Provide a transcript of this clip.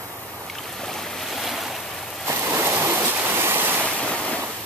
(no speech)